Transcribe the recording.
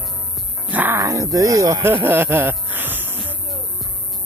Ah, no te digo.